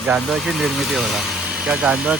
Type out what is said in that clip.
गांडुळाची निर्मिती होणार. त्या गांडुळात.